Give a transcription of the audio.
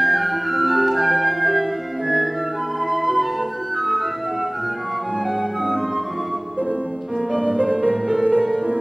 (no speech)